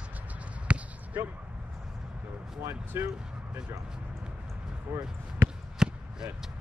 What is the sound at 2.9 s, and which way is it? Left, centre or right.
Speech, right.